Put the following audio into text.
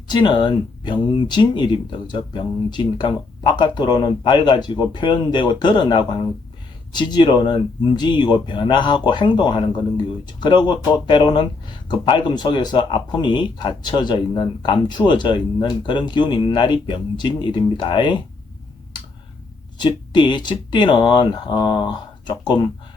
지는 병진일입니다. 그죠? 병진. 그러니까 바깥으로는 밝아지고 표현되고 드러나고 하는, 지지로는 움직이고 변화하고 행동하는 그런 기운이죠. 그리고 또 때로는 그 밝음 속에서 아픔이 갇혀져 있는, 감추어져 있는 그런 기운이 있는 날이 병진일입니다. 쥐띠는 조금